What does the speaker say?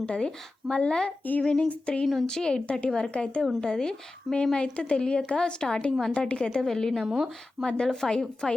ఉంటుంది. మళ్ళీ ఈవినింగ్ 3 నుంచి 8:30 వరకు అయితే ఉంటుంది. మేమైతే తెలియక స్టార్టింగ్ 1:30కి అయితే వెళ్ళినాము. మధ్యలో 5.